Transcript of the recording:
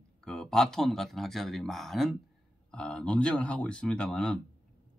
그 바톤 같은 학자들이 많은 논쟁을 하고 있습니다만은.